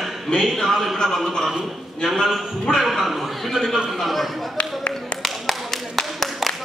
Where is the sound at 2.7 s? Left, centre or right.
Centre.